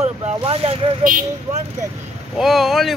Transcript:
100 rupees, 1 kg. Oh, only.